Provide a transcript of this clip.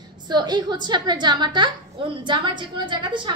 So এই হচ্ছে আপনার জামাটা। জামার যে কোনো জায়গাতে।